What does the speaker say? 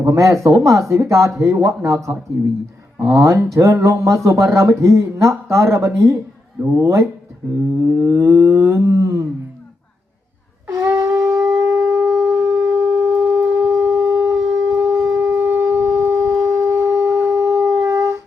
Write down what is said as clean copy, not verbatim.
พระแม่โสมาศิวิกาเทวนาคเทวีอัญเชิญลงมาสู่ปรมิธีณการบัดนี้ด้วยเถิน